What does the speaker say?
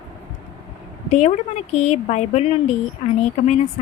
దేవుడు మనకి బైబిల్ నుండి అనేకమైన